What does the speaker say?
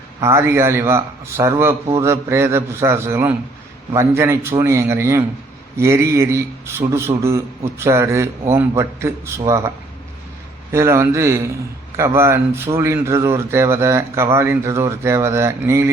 ஆதிகாலிவா சர்வ பூத பிரேத பிசாசுகளும் வஞ்சனை சூனியங்களையும் எரி எரி சுடு சுடு உச்சாடு ஓம் பட்டு சுவாகா. இதில் வந்து சூழின்றது ஒரு தேவதை, கபாலின்றது ஒரு தேவதை, நீலி.